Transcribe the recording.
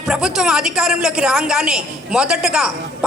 ప్రభుత్వం అధికారంలోకి రాగానే మొదటగా